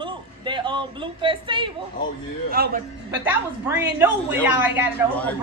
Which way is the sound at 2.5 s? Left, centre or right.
Right.